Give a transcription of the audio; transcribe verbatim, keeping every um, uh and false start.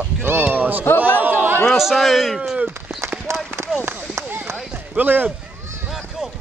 Oh, oh, well saved! William!